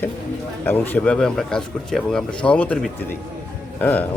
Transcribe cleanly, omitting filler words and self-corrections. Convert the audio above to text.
এবং সেভাবে আমরা কাজ করছি এবং আমরা সহমতের ভিত্তিতেই, হ্যাঁ।